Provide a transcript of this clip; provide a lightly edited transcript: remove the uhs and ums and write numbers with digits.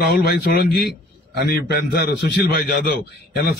राहुलभाई सोळंकी आणि पॅन्थर सुशीलभाई जाधव यांना.